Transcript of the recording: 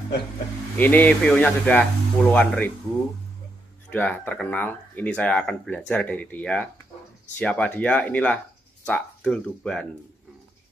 Ini view-nya sudah puluhan ribu, sudah terkenal. Ini saya akan belajar dari dia. Siapa dia? Inilah Cak Dul Tuban.